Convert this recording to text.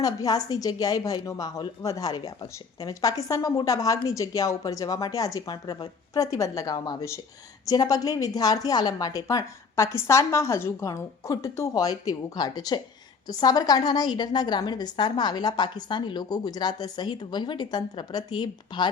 અભ્યાસની જગ્યાએ ભયનો માહોલ વધારે વ્યાપક છે. તેમજ પાકિસ્તાનમાં મોટા ભાગની જગ્યાઓ ઉપર જવા માટે આજે પણ પ્રતિબંધ લગાવવામાં આવ્યો છે, જેના પગલે વિદ્યાર્થી આલમ માટે પણ પાકિસ્તાનમાં હજુ ઘણું ખૂટતું હોય તેવું ઘાટ છે. તો સાબરકાંઠાના ઈડરના ગ્રામીણ વિસ્તારમાં આવેલા પાકિસ્તાની લોકો ગુજરાત સહિત વહીવટીતંત્ર પ્રત્યે ભારે.